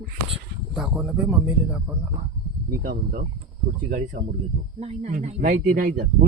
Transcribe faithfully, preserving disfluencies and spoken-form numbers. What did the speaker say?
दाखव ना बे, मम्मीला दाखव ना. मी काय म्हणतो, पुढची गाडी समोर घेतो. नाही नाही नाही. नाही, ते नाही जात.